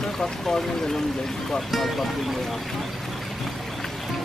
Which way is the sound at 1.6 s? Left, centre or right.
Centre.